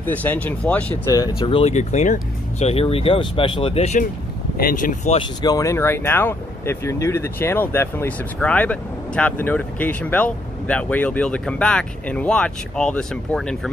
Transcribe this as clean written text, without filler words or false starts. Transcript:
This engine flush, it's a really good cleaner. So here we go, special edition. Engine flush is going in right now. If you're new to the channel, definitely subscribe, tap the notification bell. That way you'll be able to come back and watch all this important information.